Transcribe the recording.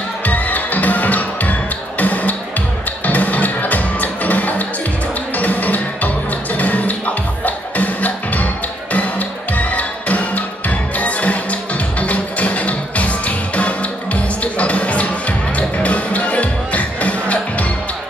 I just don't get it. Oh, you turn me off. That's right. Let me tell you, nasty, nasty boys. I don't mean a thing.